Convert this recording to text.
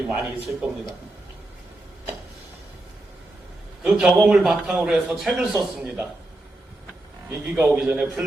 많이 있을 겁니다. 그 경험을 바탕으로 해서 책을 썼습니다. 위기가 오기 전에.